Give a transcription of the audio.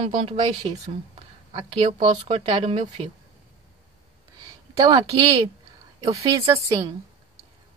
Um ponto baixíssimo. Aqui eu posso cortar o meu fio. Então, aqui eu fiz assim.